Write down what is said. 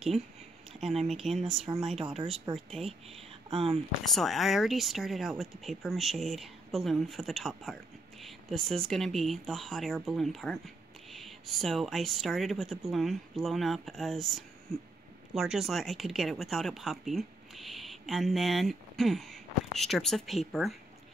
And I'm making this for my daughter's birthday. So I already started out with the paper mache balloon for the top part. This is going to be the hot air balloon part. So I started with a balloon blown up as large as I could get it without it popping. And then strips of paper.